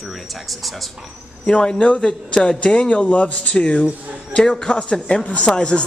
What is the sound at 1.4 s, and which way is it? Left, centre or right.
Speech, left.